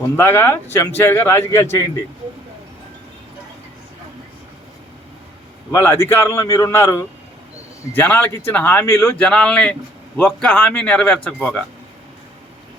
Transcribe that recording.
ఉందాగా శంషేర్గా రాజకీయాలు చేయండి. ఇవాళ అధికారంలో మీరున్నారు, జనాలకి ఇచ్చిన హామీలు జనాల్ని ఒక్క హామీ నెరవేర్చకపోగా.